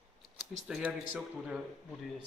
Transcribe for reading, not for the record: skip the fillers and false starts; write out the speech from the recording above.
Bis daher, wie gesagt, wo die